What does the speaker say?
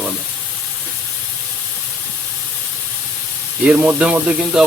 আলাদা। এর মধ্যে মধ্যে কিন্তু।